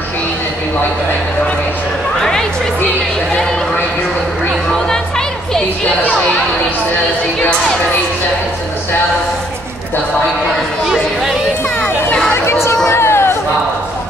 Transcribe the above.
Machine and you'd like to make a donation. All right, Tristan, are you ready? Right here with the green Hold on tight, okay? He's got a saying that he says he'd rather spend 8 seconds in the saddle than lifetime in the stand. Look at you go.